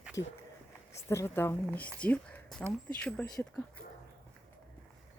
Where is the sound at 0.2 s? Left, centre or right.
Centre.